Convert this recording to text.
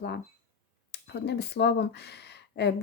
Одним словом,